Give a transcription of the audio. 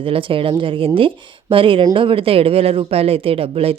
విడుదల చేయడం జరిగింది. మరి రెండో విడత 7,000 రూపాయలు అయితే డబ్బులు అయితే.